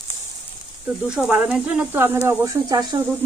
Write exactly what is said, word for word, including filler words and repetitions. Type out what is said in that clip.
তো দুশো বাদামের জন্য তো আপনাদের অবশ্যই চারশো দুধ।